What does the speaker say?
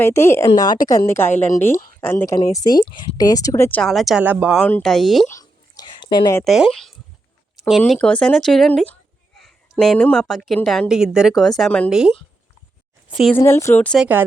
అయితే నాటు కందికాయలండి, అందుకనేసి టేస్ట్ కూడా చాలా చాలా బాగుంటాయి. నేనైతే ఎన్ని కోసానో చూడండి. నేను మా పక్కింటి ఆంటీ ఇద్దరు కోసామండి. సీజనల్ ఫ్రూట్సే కాదు.